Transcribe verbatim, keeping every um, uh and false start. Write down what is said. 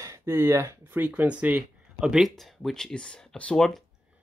The uh, frequency a bit, which is absorbed.